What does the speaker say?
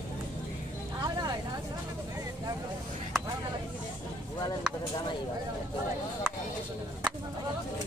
মোবাইলের ভিতরে জানাই।